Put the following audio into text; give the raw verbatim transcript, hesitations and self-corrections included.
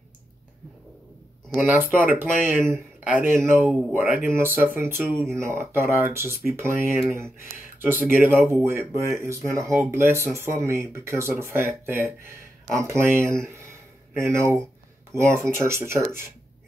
When I started playing, I didn't know what I get myself into. You know, I thought I'd just be playing and just to get it over with. But it's been a whole blessing for me because of the fact that I'm playing, you know, going from church to church.